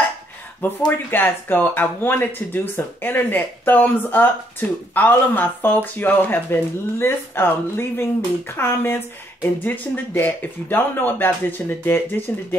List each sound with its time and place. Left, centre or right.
1.1 s speech: left